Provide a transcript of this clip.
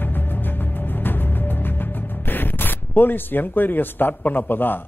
police என்கொயரியை start பண்ணப்பதான்